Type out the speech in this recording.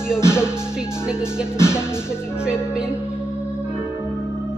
You a roach street nigga, get to stepping 'cause you tripping.